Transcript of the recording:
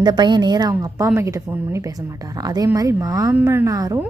இந்த பையன் நேராக அவங்க அப்பா அம்மா கிட்ட ஃபோன் பண்ணி பேச மாட்டாராம். அதே மாதிரி மாமனாரும்.